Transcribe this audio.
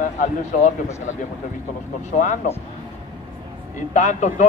All'esordio, perché l'abbiamo già visto lo scorso anno. Intanto